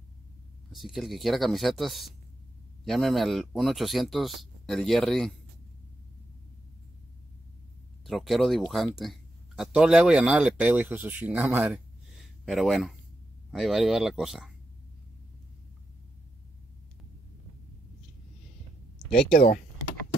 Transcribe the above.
Así que el que quiera camisetas, llámeme al 1-800 el Jerry Troquero Dibujante. A todo le hago y a nada le pego, hijo de su chingada madre. Pero bueno, ahí va la cosa. Y ahí quedó.